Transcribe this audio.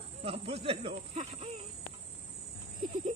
Mampus deh lo.